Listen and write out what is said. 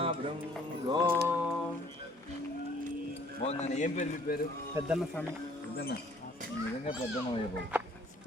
భృంగో. బాగుందన్న. ఏం పేరు మీ పేరు? పెద్దన్న స్వామి. పెద్దన్న. నిజంగా పెద్దన్న అయ్యా బాబు.